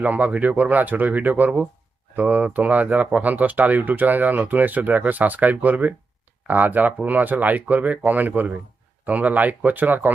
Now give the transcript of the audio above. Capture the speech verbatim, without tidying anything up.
লম্বা ভিডিও করবো না, ছোটো ভিডিও করব। তো তোমরা যারা প্রশান্ত star YouTube channel যারা নতুন এসছো, দয়া করে সাবস্ক্রাইব করবে, আর যারা পুরনো আছে লাইক করবে, কমেন্ট করবে। তোমরা লাইক করছো না।